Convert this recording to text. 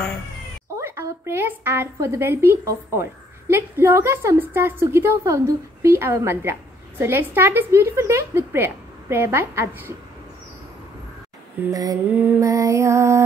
All our prayers are for the well-being of all. Let Loka Samastha Sukhino Bhavantu be our mantra. So let's start this beautiful day with prayer. Prayer by Adishri. നന്മയാ.